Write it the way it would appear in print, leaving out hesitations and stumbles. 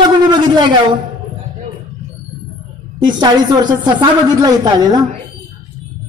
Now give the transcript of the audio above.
कोणी बघितलाय का हो? 30-40 वर्षात ससा बघितला इथं आलेला?